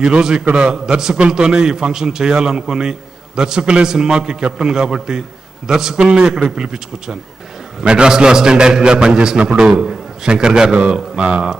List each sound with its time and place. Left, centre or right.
0.0 s a man's voice: centre